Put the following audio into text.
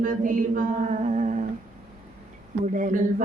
தேவா. உடல்.